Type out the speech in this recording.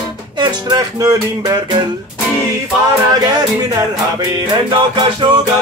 Erst recht nicht im Bergell. Ich fahre gern mit RHB, denn da kannst du.